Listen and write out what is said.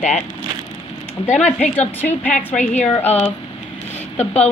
That. And then I picked up 2 packs right here of the